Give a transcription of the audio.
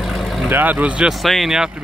Dad was just saying you have to